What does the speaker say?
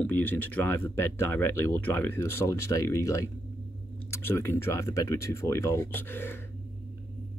Be using to drive the bed directly. We'll drive it through the solid state relay so we can drive the bed with 240 volts.